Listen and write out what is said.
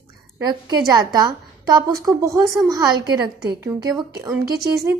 रख के जाता तो आप उसको बहुत संभाल के रखते, क्योंकि वो उनकी चीज़ नहीं।